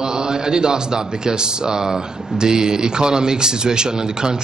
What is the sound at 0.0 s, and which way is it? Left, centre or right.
Speech, right.